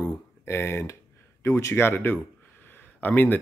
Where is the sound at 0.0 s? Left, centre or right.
Left.